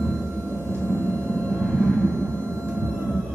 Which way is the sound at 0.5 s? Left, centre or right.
Right.